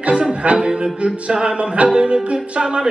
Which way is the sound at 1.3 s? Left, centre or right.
Right.